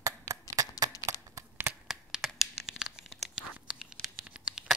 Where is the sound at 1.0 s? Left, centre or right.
Right.